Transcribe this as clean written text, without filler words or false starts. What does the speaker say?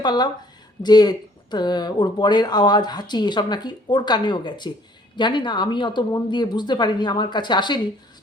পারলাম যে ওর বরের আওয়াজ, হাঁচি এসব নাকি ওর কানেও গেছে। জানি না, আমি অত মন দিয়ে বুঝতে পারিনি, আমার কাছে আসেনি।